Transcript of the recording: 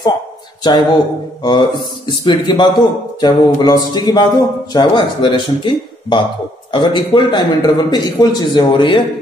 चाहे वो स्पीड की बात हो, चाहे वो वेलोसिटी की बात हो, चाहे वो एक्सेलरेशन की बात हो। अगर equal time interval पे इक्वल चीजें हो रही है।